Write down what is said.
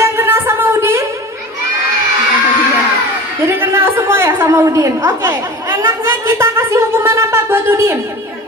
Yang kenal sama Udin? Jadi kenal semua ya sama Udin. Oke, enaknya kita kasih hukuman apa buat Udin?